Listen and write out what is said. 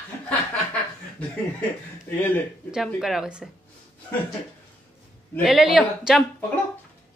ये ले। जंप कराओ इसे। ले ले लियो, जंप। पकड़ो।